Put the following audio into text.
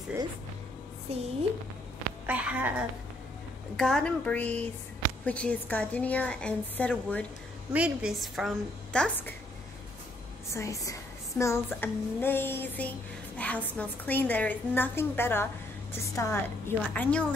See, I have Garden Breeze, which is gardenia and cedarwood mood mist from Dusk. So it smells amazing. The house smells clean. There is nothing better to start your annual